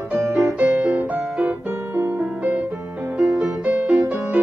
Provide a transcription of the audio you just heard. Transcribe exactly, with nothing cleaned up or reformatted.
(no speech)